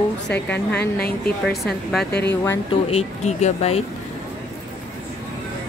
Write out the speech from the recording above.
Second hand, 90% battery, 128 GB.